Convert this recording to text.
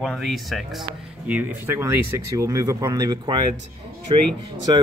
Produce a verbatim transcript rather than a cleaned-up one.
One of these six, you if you take one of these six, you will move up on the required tree. So.